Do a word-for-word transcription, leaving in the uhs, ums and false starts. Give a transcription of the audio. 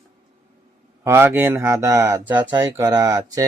확인하다 যাচাই করা। চেক।